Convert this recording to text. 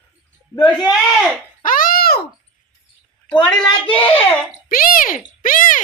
ડોશી! આવ. પાણી લાગી. પી પી.